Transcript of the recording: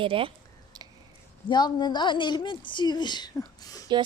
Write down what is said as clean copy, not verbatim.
Yere. Ya neden elime tüy?